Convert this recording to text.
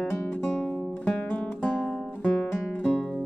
(no speech)